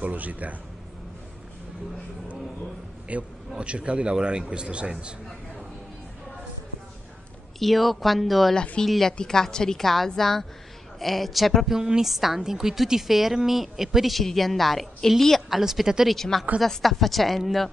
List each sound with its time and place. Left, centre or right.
0.0 s speech: right
3.1 s speech: right
7.5 s a woman's voice: centre
9.1 s a woman's voice: centre
11.7 s a woman's voice: centre
15.6 s speech: centre
16.2 s a woman's voice: centre